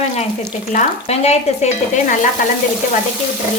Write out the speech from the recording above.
வெங்காயம் சேர்த்துக்கலாம். வெங்காயத்தை சேர்த்துட்டு நல்லா கலந்து விட்டு வதக்கி விட்டுறலாம்.